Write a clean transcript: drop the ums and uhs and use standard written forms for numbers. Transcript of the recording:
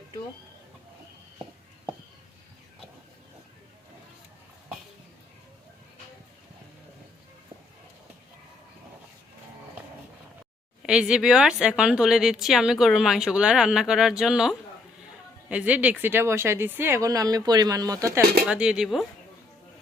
একটু। এই যে ভিউয়ার্স, এখন তুলে দিচ্ছি আমি গরুর মাংসগুলো রান্না করার জন্য। এই যে ডেকচিটা বসাই দিচ্ছি, এখন আমি পরিমাণ মতো তেলগুলো দিয়ে দিব।